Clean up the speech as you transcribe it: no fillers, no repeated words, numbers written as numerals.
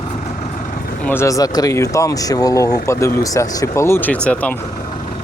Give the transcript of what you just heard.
Може, закрию там ще вологу, подивлюся, чи вийде там.